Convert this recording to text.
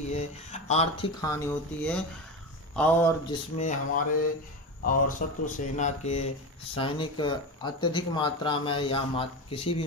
है, आर्थिक हानि होती है और जिसमें हमारे और शत्रु सेना के सैनिक अत्यधिक मात्रा में या किसी भी।